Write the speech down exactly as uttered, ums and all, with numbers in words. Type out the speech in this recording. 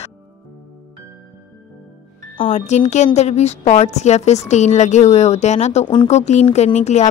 और जिनके अंदर भी स्पॉट्स या फिर स्टेन लगे हुए होते हैं ना, तो उनको क्लीन करने के लिए आप।